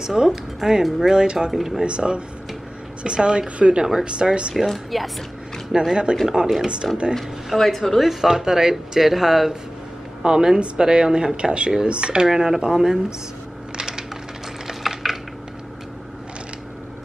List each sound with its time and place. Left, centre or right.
0.0 s speech: centre
1.5 s a woman's voice: centre
1.8 s speech: right
4.6 s a woman's voice: centre
5.7 s speech: centre
7.4 s a woman's voice: centre
10.2 s speech: centre
12.3 s speech: centre
13.7 s coin: centre
14.7 s typing: centre